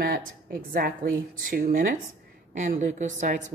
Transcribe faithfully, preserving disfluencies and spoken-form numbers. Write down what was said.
At exactly two minutes, and leukocytes.